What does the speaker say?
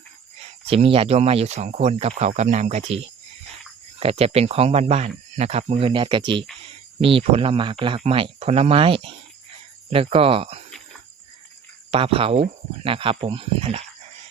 สิมีญาติโยมมาอยู่สองคนกับข้าวกับน้ำกะจิ ก็จะเป็นของบ้านๆ นะครับ มื้ออื่นแอดกะจิมีผลหมากรากไม้ ผลไม้ แล้วก็ปลาเผานะครับผม นั่นแหละ